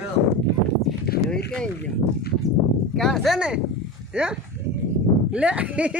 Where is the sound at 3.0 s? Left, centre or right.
Centre.